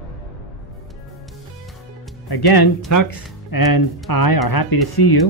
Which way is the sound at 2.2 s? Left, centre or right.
Left.